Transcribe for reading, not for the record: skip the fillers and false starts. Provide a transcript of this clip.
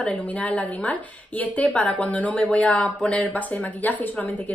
Para iluminar el lagrimal y este para cuando no me voy a poner base de maquillaje y solamente quiero